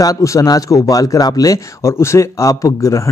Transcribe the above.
साथ उस अनाज को उबाल कर आप लें और उसे आप ग्रहण।